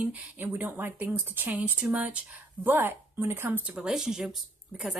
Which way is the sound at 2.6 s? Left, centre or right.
Right.